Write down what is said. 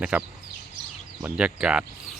นะครับ บรรยากาศ